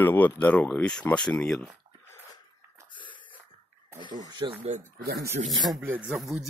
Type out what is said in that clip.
Вот дорога, видишь, машины едут. А то сейчас, блядь, куда-нибудь уйдем, блядь, заблудимся.